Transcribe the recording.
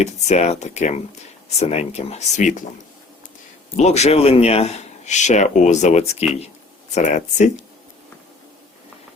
Світиться таким синеньким світлом. Блок живлення ще у заводській церетці.